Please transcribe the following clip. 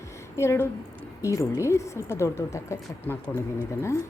ಎರಡು ಈರುಳ್ಳಿ ಸ್ವಲ್ಪ ದೊಡ್ಡ ದೊಡ್ಡದಾಗಿ ಕಟ್ ಮಾಡ್ಕೊಂಡಿದ್ದೀನಿ ಇದನ್ನು.